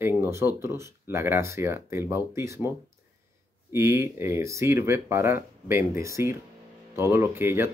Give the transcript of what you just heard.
en nosotros la gracia del bautismo y sirve para bendecir todo lo que ella